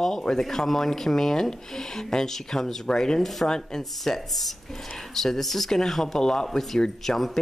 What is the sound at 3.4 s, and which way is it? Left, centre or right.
Speech, centre.